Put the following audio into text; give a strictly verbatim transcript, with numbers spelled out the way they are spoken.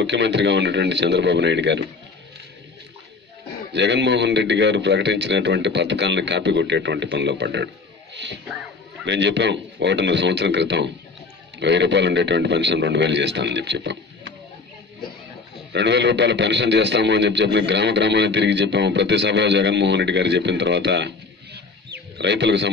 ముఖ్యమంత్రిగా ఉన్నటువంటి చంద్రబాబు నాయుడు గారు జగన్మోహన్ రెడ్డి గారు ప్రకటించినటువంటి పథకాలను కాపీ కొట్టేటువంటి పనిలో పడ్డాడు. మేము చెప్పాం ఒకటిన్నర సంవత్సరం క్రితం వెయ్యి రూపాయలు ఉండేటువంటి పెన్షన్ రెండు వేలు చేస్తానని చెప్పి చెప్పాం. రెండు వేల రూపాయల పెన్షన్ చేస్తాము అని చెప్పి చెప్పిన గ్రామ గ్రామాన్ని తిరిగి చెప్పాము. ప్రతి సభలో జగన్మోహన్ రెడ్డి గారు చెప్పిన తర్వాత రైతులకు.